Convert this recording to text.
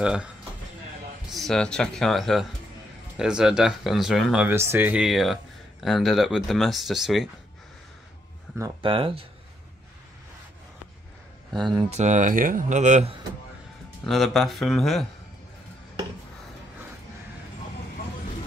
So check out here. Here's Declan's room. Obviously he ended up with the master suite. Not bad. And yeah, another bathroom here.